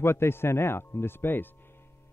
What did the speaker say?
What they sent out into space.